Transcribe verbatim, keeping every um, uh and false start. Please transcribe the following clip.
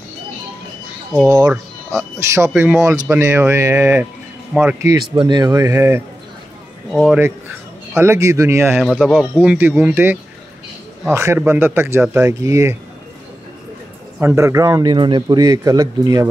और shopping malls बने हुए हैं, मार्केट्स बने हुए हैं और एक अलग ही दुनिया है। मतलब आप घूमते घूमते आखिर बंदा थक जाता है कि ये अंडरग्राउंड इन्होंने पूरी एक अलग दुनिया।